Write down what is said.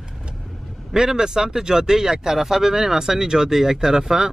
می‌ریم به سمت جاده یک طرفه ببینیم اصلا این جاده یک طرفه.